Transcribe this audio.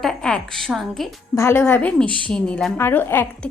একসঙ্গে ভালোভাবে মিশিয়ে নিলাম। আরও 1 থেকে